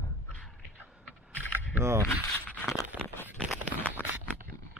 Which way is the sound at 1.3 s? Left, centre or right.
Left.